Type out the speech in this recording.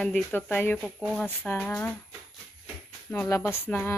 Dito tayo kukuha sa no, labas na.